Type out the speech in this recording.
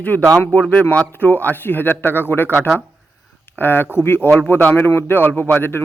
কিছু দাম পড়বে মাত্র 80,000 টাকা করে কাঠা। খুবই অল্প দামের মধ্যে, অল্প বাজেটের।